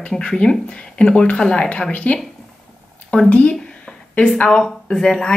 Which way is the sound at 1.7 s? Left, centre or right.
Left.